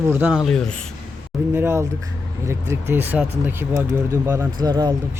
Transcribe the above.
Buradan alıyoruz. Bobinleri aldık. Elektrik tesisatındaki gördüğüm bağlantıları aldım.